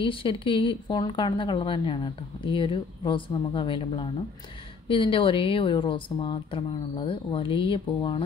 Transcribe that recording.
ശരിക്കും ഈ ഫോണിൽ കാണുന്ന കളർ തന്നെയാണ് കേട്ടോ. ഈ ഒരു റോസ് നമുക്ക് അവൈലബിൾ ആണ്. ഇതിന്റെ ഒരേ ഒരു റോസ് മാത്രമാണുള്ളത്. വലിയ പൂവാണ്.